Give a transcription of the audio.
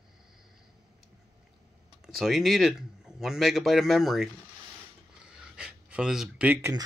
That's all you needed. 1 megabyte of memory for this big